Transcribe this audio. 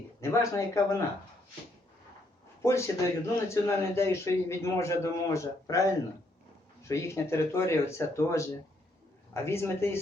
Неважно, яка вона. В Польщі дають одну національну ідею, що від моря до моря, правильно? Що їхня територія оця теж. А візьмете.